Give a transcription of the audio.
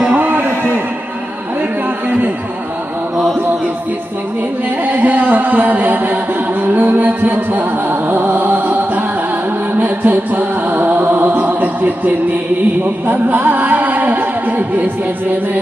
बहुत अच्छे, अरे क्या कहने। किसको मिले जो करे दामन में छुपाओ, दामन में छुपाओ, जितनी हो कज़ाए यही सजरे।